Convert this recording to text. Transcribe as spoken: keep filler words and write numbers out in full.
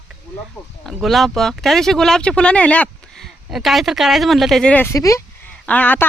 गुलाब. त्या दिवशी गुलाबची फुलं नेल्यात, काय तर करायचं म्हणलं त्याची रेसिपी आता.